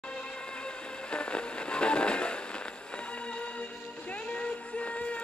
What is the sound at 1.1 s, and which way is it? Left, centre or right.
Fireworks, left.